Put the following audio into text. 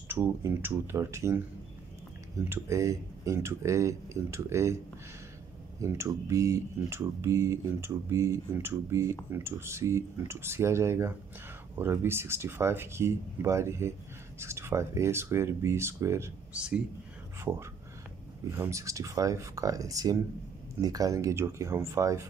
2 into 13 into A into A into A into B into B into B into B into C into C आ जाएगा। और अभी 65 की बारी है, 65 A square B square C 4। अभी हम 65 का LCM निकालेंगे जो कि हम 5।